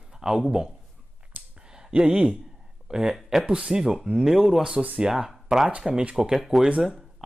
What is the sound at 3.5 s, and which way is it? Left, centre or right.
Speech, centre.